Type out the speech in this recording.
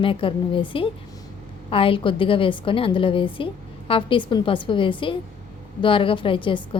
మేకర్ను వేసి ఆయిల్ కొద్దిగా వేసుకొని అందులో వేసి half tea spoon పసుపు వేసి దోరగా ఫ్రై చేసుకొని.